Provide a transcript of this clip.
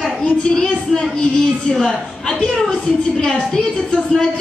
Интересно и весело. А 1 сентября встретиться с